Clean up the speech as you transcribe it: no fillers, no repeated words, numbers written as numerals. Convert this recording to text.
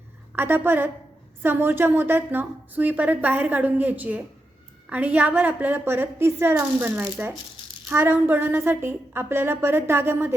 आता परत समोरच्या मोत्यातनं सुई परत बाहेर काढून घ्यायची आहे आणि यावर आपल्याला परत तिसरा राऊंड बनवायचा आहे. हा राऊंड बनवण्यासाठी आपल्याला परत धाग्यामध्ये.